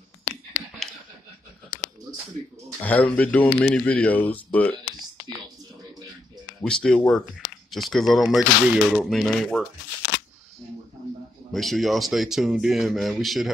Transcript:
It looks pretty cool. I haven't been doing many videos, but That is the ultimate right there. Yeah. we still working. Just because I don't make a video don't mean I ain't working. And we're coming back. Make sure y'all stay tuned in, man. We should have.